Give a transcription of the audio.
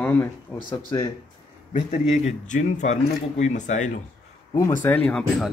है और सबसे बेहतर ये है कि जिन फार्मरों को कोई मसाइल हो वो मसाइल यहाँ पे हल।